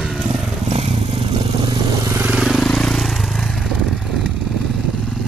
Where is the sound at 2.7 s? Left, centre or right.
Centre.